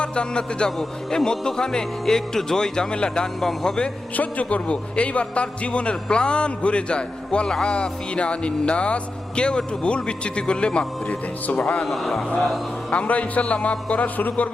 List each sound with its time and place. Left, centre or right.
0.0 s a man's voice: centre
4.2 s a man's voice: left
11.9 s speech: centre
12.9 s a man's voice: left